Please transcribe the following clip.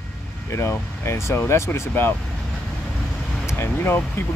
You know, and so that's what it's about. And, you know, people